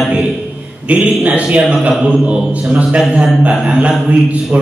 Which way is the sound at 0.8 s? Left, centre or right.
Right.